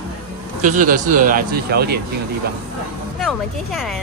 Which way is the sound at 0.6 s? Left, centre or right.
Right.